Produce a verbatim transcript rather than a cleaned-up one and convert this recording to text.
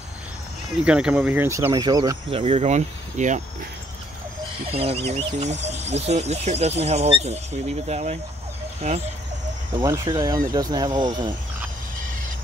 You gonna come over here and sit on my shoulder? Is that where you're going? Yeah. You coming over here and see me? This, uh, this shirt doesn't have holes in it. Can we leave it that way? Huh? The one shirt I own that doesn't have holes in it.